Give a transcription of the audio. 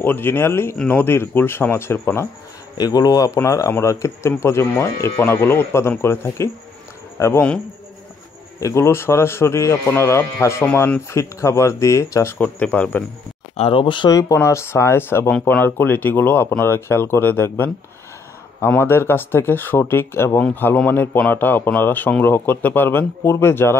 Originally নদীর গুলশা মাছের পোনা। এগুলো আপনার আমরা কৃত্রিম প্রজন্ময় এই পোনাগুলো উৎপাদন করে থাকি এবং এগুলো সরাসরি আপনারা ভাসমান ফিট খাবার দিয়ে চাষ করতে পারবেন। আর অবশ্যই পোনার সাইজ এবং পোনার কোয়ালিটিগুলো আপনারা খেয়াল করে দেখবেন। আমাদের কাছ থেকে সঠিক এবং ভালো মানের পোনাটা আপনারা সংগ্রহ করতে পারবেন। পূর্বে যারা